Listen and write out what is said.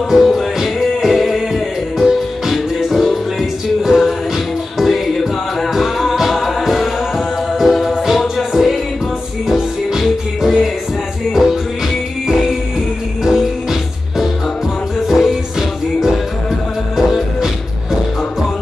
Overhead, and there's no place to hide. Where you gonna hide? For just said it must cease, yet wickedness has increased upon the face of the earth, upon.